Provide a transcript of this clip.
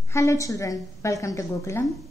Hello children, welcome to Gokulam.